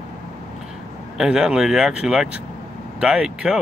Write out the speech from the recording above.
Hey, that lady actually likes Diet Coke.